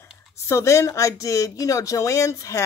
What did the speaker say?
So then I did, you know, Joann's